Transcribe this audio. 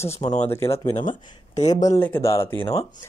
මොනවද කියලාත් වෙනම ටේබල් එක දාලා තියෙනවා.